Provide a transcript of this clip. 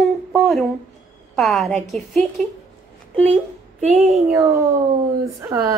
Um por um, para que fiquem limpinhos.